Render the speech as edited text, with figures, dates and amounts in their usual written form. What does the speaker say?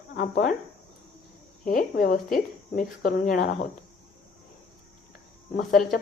आपण हे व्यवस्थित मिक्स करून घेणार आहोत. मसाल्याच्या.